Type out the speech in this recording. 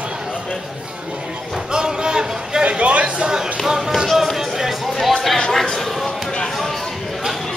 Long man, hey guys. Long man, long man.